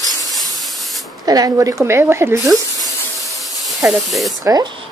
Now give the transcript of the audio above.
أنا غنوريكم غير واحد الجزء بحال هكذا صغير.